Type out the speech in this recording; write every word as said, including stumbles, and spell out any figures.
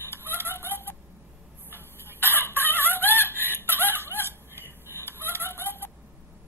(no speech)